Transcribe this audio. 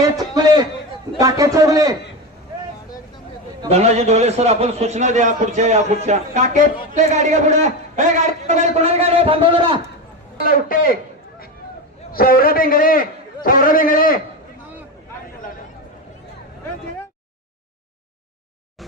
चौगले, काके चौगले. धनाजी ढोले सर, आपण सूचना द्या पुढच्या या पुढच्या. काके गाडी का पुढे? ए गाडी, कोणाची गाडी आहे? थांबव जरा. लवटे, सौरभ इंगळे, सौरभ इंगळे.